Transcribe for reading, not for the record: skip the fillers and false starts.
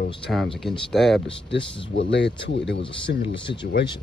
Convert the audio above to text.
Those times of getting stabbed, this is what led to it. It was a similar situation.